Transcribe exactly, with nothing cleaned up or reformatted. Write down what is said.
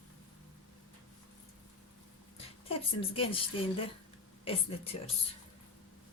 Tepsimiz genişliğinde esnetiyoruz.